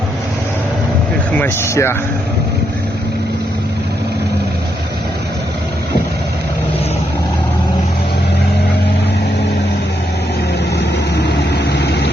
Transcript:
Эх, моща.